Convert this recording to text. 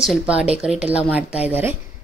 ಸ್ವಲ್ಪ ಡೆಕೋರೇಟ್ ಎಲ್ಲ ಮಾಡ್ತಾ ಇದ್ದಾರೆ.